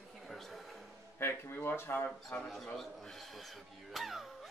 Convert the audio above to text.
Person. Hey, can we watch How I Met Your Mother? I'm just supposed to look at you right now.